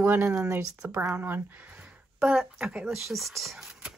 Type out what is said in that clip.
One, and then there's the brown one. But okay, let's just.